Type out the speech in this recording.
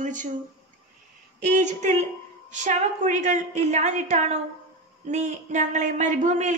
ചോദിച്ചു, ഈജിപ്തിൽ ശവക്കുഴികൾ ഇല്ലാഞ്ഞിട്ടാണോ നീ ഞങ്ങളെ മരുഭൂമിയിൽ